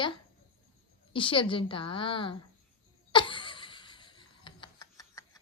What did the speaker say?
Is she ಅರ್ಜೆಂಟಾ?